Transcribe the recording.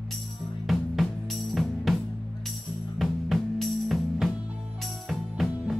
(no speech)